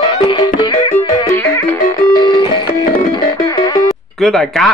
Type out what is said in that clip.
Good, I got.